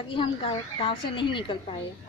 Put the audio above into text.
कि हम गांव से नहीं निकल पाए।